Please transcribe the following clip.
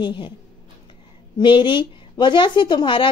है। मेरी वजह से तुम्हारा।